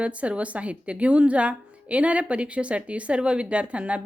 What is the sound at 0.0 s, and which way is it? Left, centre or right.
A woman's voice, right.